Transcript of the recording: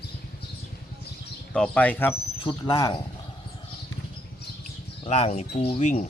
ต่อไปครับชุดล่าง ล่างนี่ปูวิ่ง